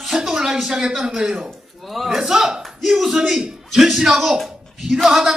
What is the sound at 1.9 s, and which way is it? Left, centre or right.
Speech, centre.